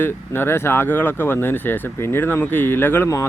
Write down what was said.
നിറയെ ശാഖകളൊക്കെ വന്നതിന് ശേഷം പിന്നീട് നമുക്ക് ഇലകൾ മാത്രം.